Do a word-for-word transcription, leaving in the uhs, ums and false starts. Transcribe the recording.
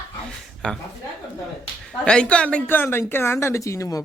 ആ, എനിക്ക് വേണ്ട, എനിക്ക് വേണ്ട, എനിക്ക് വേണ്ട. എന്റെ ചീഞ്ഞു.